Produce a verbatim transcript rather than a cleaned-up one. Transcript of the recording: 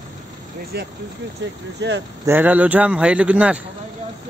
Recep düzgün çek Recep. Derhal hocam, hayırlı günler. Kolay gelsin.